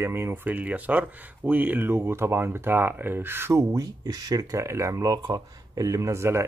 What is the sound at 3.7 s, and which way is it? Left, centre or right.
Speech, right.